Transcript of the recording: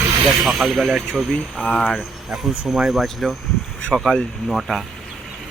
এটা সকালবেলার ছবি, আর এখন সময় বাজলো সকাল 9টা।